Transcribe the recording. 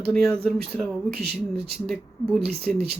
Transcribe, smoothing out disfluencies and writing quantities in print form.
Adını yazdırmıştır ama bu kişinin içinde, bu listenin içinde.